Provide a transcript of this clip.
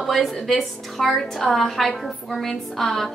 Was this Tarte High Performance